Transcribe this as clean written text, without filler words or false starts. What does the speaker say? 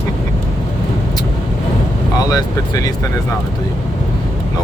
Але спеціалісти не знали тоді. Ну,